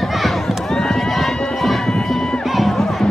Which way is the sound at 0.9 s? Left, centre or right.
Centre.